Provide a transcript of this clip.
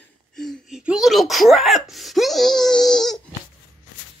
You little crap!